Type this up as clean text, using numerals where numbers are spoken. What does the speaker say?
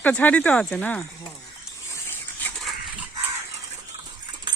একটা ঝাড়ি তো আছে না?